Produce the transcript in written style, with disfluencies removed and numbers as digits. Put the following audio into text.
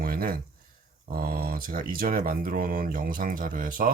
경우에는 제가 이전에 만들어 놓은 영상 자료에서.